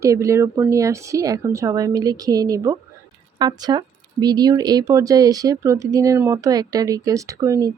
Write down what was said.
টেবিলের ওপর নিয়ে আসছি, এখন সবাই মিলে খেয়ে নিব। আচ্ছা, ভিডিওর এই পর্যায়ে এসে প্রতিদিনের মতো একটা রিকোয়েস্ট করে নিচ্ছি।